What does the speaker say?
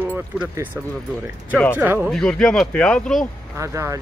E pure a te, salutatore. Ciao. Grazie. Ciao. Ricordiamo al teatro?